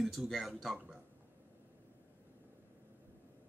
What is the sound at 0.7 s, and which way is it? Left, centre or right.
Speech, centre.